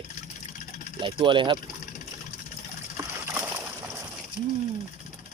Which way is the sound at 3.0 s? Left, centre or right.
Centre.